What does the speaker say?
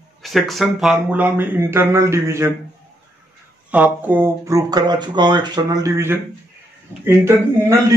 Section formula में internal division आपको prove करा चुका हूं, external division. Internal.